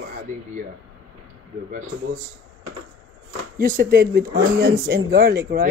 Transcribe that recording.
Adding the vegetables. You sauteed with onions and garlic, right?